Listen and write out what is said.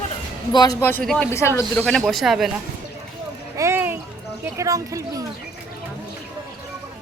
বস বস, ওইদিকটা বিশাল রোদ্দুর, ওখানে বসা হবে না। এই কে কে রং খেলবি?